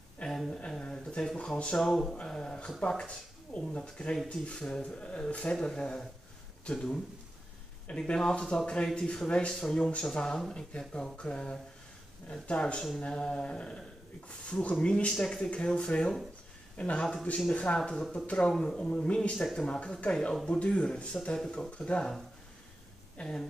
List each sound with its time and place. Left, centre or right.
0.3 s a sound: centre
1.2 s speech: centre
2.1 s a sound: centre
2.9 s speech: centre
19.3 s speech: centre
19.6 s speech: left
23.2 s speech: left